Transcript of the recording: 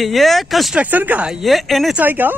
ये कंस्ट्रक्शन का है, ये NHI का।